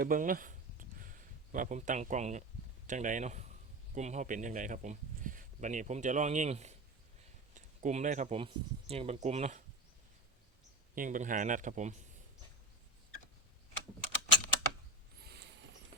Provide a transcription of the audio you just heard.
เบิ่งเนาะ ว่าผมตั้งกล้องจังใดเนาะ กลุ่มเขาเป็นจังใดครับผม บัดนี้ผมจะลองยิง กลุ่มได้ครับผมยิงเบิ่งกลุ่มเนาะ ยิงเบิ่งหานัดครับผม